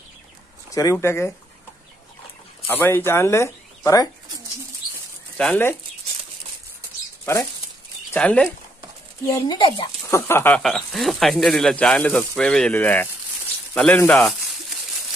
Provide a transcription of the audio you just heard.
ചെറിയ കുട്ടിയൊക്കെ. അപ്പൊ ഈ ചാനല് പറ, ചാനല് പറ, ചാനല് അതിന്റെ ഇടയില ചാനല് സബ്സ്ക്രൈബ് ചെയ്യല്ലേ? നല്ലതുണ്ടാ?